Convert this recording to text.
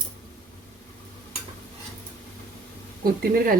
कोथिंबीर.